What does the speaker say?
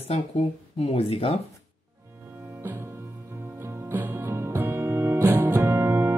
Testăm cu muzică.